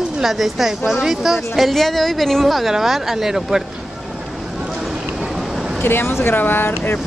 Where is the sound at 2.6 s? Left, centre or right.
Centre.